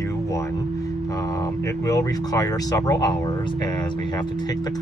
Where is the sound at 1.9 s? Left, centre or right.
Centre.